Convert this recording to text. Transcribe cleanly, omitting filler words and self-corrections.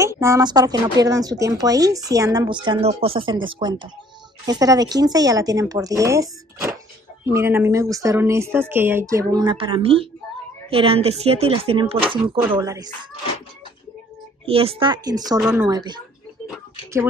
Nada más para que no pierdan su tiempo ahí si andan buscando cosas en descuento. Esta era de 15, ya la tienen por 10. Y miren, a mí me gustaron estas, que ya llevo una para mí. Eran de 7 y las tienen por $5. Y esta en solo 9. Qué